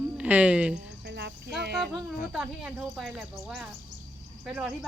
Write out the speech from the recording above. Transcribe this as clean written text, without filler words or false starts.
เออ ไปรับพี่ ก็เพิ่งรู้ตอนที่แอนโทรไปแหละบอกว่า ไปรอที่